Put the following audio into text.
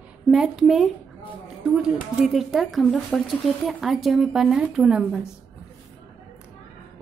Math में 2 digit तक हम लोग पढ़ चुके थे। आज जो हमें पढ़ना है 2 नंबर्स।